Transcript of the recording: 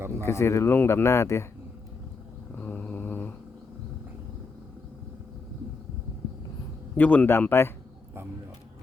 คือสิได้ลงดำหน้าติ อ๋อ อยู่บุญดำไป ดำแล้ว